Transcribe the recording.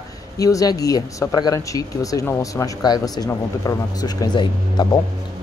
E usem a guia, só para garantir que vocês não vão se machucar e vocês não vão ter problema com seus cães aí, tá bom?